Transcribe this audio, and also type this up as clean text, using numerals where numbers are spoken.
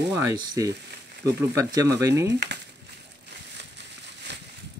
Oh, I see. 24 jam apa ini?